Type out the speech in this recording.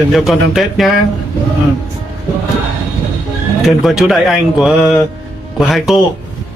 Cho con trong Tết nhá. Ừ. Tiền của chú Đại Anh của hai cô.